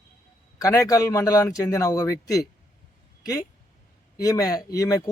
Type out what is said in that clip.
కనేకల్ మండలానికి చెందిన ఒక వ్యక్తికి ఈమె.